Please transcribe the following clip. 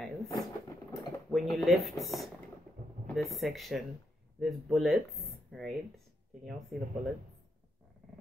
When you lift this section, there's bullets, right? Can y'all see the bullets?